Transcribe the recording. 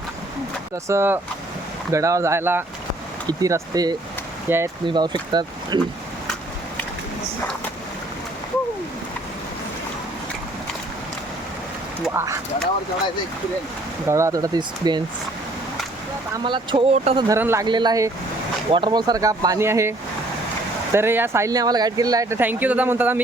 कसं गडावर जायला किती रस्ते हे आहेत, तुम्ही पाहू शकतात. वा. गडावर चढायचा एक्सपिरियन्स. गडा चढायचा एक्सपिरियन्स. आम्हाला छोटंसं धरण लागलेलं आहे, वॉटरफॉल सारखा पाणी आहे. तर या साहिलने आम्हाला गाईड केलेलं आहे, तर thank you दादा म्हणतात आम्ही.